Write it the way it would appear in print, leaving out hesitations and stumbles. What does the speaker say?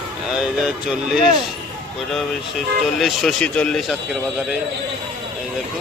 এই যে 40, 40, শশী 40 আজকের বাজারে। এই দেখুন।